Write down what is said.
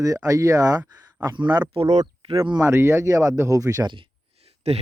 আইয়া আপনার প্লট মারিয়া গিয়া বাদে হউ ফিশারি। তে।